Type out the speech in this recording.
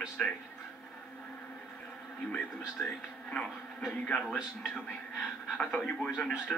Mistake. You made the mistake. No, you gotta listen to me. I thought you boys understood.